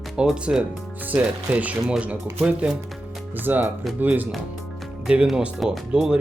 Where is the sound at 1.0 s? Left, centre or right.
Right.